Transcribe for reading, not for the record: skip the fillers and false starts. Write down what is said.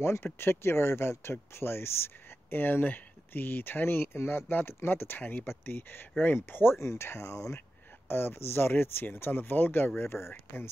One particular event took place in the tiny, not the tiny, but the very important town of Tsaritsyn. It's on the Volga River in